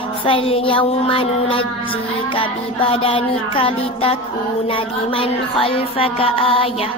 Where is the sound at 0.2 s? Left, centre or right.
Centre.